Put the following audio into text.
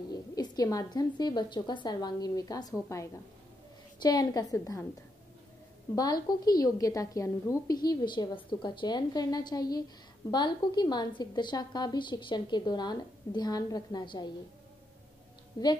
इसके माध्यम से बच्चों का सर्वांगीण विकास हो पाएगा। चयन का सिद्धांत। बालकों की योग्यता के अनुरूप ही विषय वस्तु का चयन करना चाहिए। बालकों की मानसिक दशा का भी शिक्षण के दौरान ध्यान रखना चाहिए।